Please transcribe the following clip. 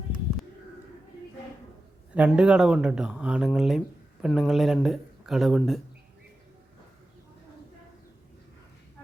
രണ്ട് കടവുണ്ട് കേട്ടോ, ആണുങ്ങളുടെയും പെണ്ണുങ്ങളുടെയും രണ്ട് കടവുണ്ട്.